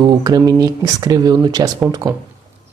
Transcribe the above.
O Kramnik escreveu no chess.com.